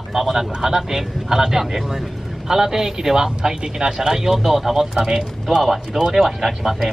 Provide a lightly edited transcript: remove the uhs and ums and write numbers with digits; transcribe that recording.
まもなく放出、放出です。放出駅では快適な車内温度を保つため、ドアは自動では開きません。